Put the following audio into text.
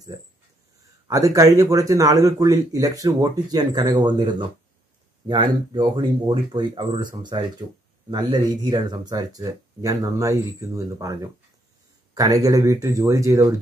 അത് കഴിഞ്ഞ് കുറച്ച് നാളുകൾക്കുള്ളിൽ ഇലക്ഷൻ വോട്ട് ചെയ്യാൻ കനക വന്നിരുന്നു. ഞാനും രോഹിണിയും ഓടിപ്പോയി അവരോട് സംസാരിച്ചു. നല്ല രീതിയിലാണ് സംസാരിച്ചത്. ഞാൻ നന്നായിരിക്കുന്നു എന്ന് പറഞ്ഞു. കനകയുടെ വീട്ടിൽ ജോലി ചെയ്ത ഒരു